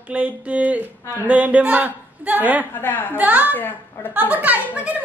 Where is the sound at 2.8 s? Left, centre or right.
Left.